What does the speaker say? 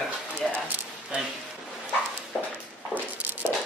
Yeah. Thank you.